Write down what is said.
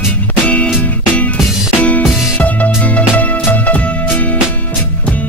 (no speech)